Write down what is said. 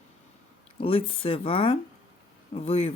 Лицева,